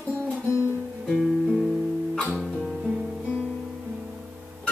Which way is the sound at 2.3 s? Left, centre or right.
Centre.